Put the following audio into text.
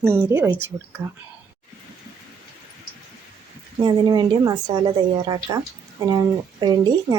നീര് ഒഴിച്ച് കൊടുക്കാം. ഇനി അതിന് വേണ്ടി മസാല തയ്യാറാക്കാം. അതിന് വേണ്ടി ഞാൻ